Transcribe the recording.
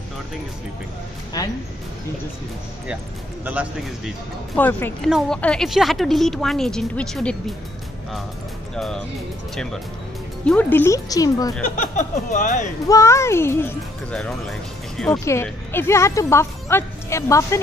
Third thing is sleeping. And DJ skills. Yeah. The last thing is DJ. Perfect. No, if you had to delete one agent, which would it be? Chamber. You would delete Chamber? Yeah. Why? Why? Because I don't like Okay. If you had to buff an